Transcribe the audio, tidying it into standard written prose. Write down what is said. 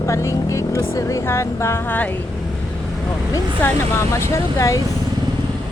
Palengke, groceryhan, bahay. Oh, minsan namamasyal, guys.